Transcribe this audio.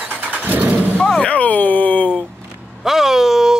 Oh. Yo. Oh.